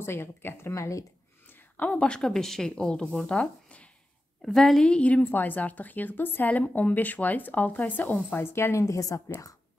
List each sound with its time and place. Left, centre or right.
0.0 s speech: left
0.7 s a woman's voice: left
1.5 s a woman's voice: left
4.4 s a woman's voice: centre; by 8.7 s left
8.7 s a woman's voice: left